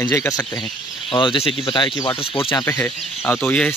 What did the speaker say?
Enjoy कर सकते हैं। और जैसे कि बताया कि वाटर स्पोर्ट्स यहाँ पे है, तो ये।